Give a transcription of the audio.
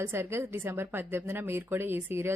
కంపల్సరిగా డిసెంబర్ 18న మీరు కూడా ఈ సీరియల్.